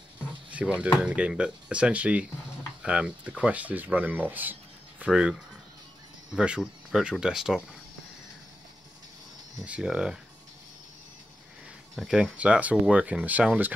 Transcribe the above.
See what I'm doing in the game, but essentially the Quest is running MOSS through virtual desktop. You can see that there. Okay, so that's all working. The sound is